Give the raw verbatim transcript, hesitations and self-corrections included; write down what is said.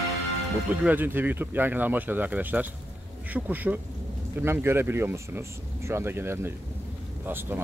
Mutlu Güvercin T V YouTube yan kanalıma hoş geldiniz arkadaşlar. Şu kuşu bilmem görebiliyor musunuz? Şu anda genelde baston.